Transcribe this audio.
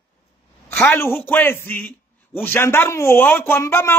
Hali hukwezi, ugendarme wo wawe kwamba